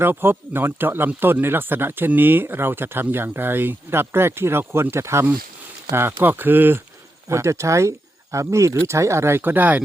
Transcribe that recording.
เราพบหนอนเจาะลำต้นในลักษณะเช่นนี้เราจะทำอย่างไรอันดับแรกที่เราควรจะทำ ก็คือควรจะใช้ มีดหรือใช้อะไรก็ได้